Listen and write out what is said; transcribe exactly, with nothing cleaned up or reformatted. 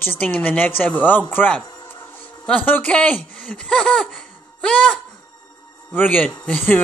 Interesting in the next episode. Oh, crap. Okay. We're good.